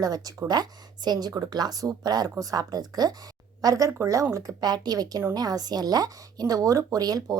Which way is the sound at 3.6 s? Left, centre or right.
Right.